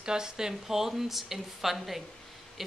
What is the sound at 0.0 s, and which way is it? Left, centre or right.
Speech, centre.